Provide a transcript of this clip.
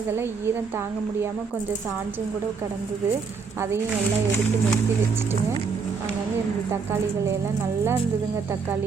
இதெல்லாம் ஈரம் தாங்க முடியாமல் கொஞ்சம் சாஞ்சும் கூட கிடந்தது. அதையும் எல்லாம் எடுத்து நிறுத்தி வச்சுட்டுங்க. அங்கங்கே இருந்த தக்காளிகள் எல்லாம் நல்லா இருந்ததுங்க தக்காளி.